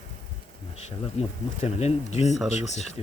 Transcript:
Maşallah muhtemelen dün çıktı. Sargısı çıktı.